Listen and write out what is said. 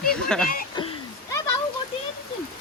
ए भाऊ, गोटी.